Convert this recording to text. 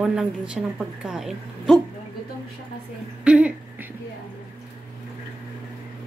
Lang din siya ng pagkain. Bug! Gutom siya kasi. Kaya ano.